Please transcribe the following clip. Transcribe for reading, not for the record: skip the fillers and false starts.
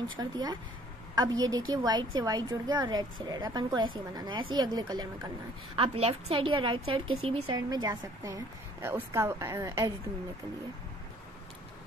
कर दिया है। अब ये देखिए वाइट से वाइट जुड़ गया और रेड से रेड। अपन को ऐसे ही बनाना है, ऐसे ही अगले कलर में करना है। आप लेफ्ट साइड या राइट साइड किसी भी साइड में जा सकते हैं उसका एज ढूंढने के लिए।